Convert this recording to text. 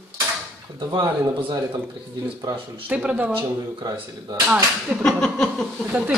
Продавали на базаре, там приходили, спрашивали, что, Ты продавал? Чем вы ее красили, да. А, ты продавал. Это ты.